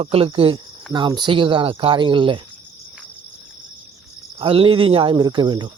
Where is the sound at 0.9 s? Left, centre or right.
Centre.